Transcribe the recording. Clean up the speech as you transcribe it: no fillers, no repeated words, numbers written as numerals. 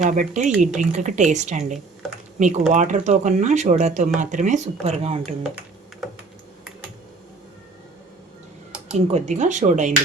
కాబట్టి ఈ డ్రింక్కి టేస్ట్ అండి. మీకు వాటర్తో కన్నా సోడాతో మాత్రమే సూపర్గా ఉంటుంది. ఇంకొద్దిగా సోడా ఇందులో.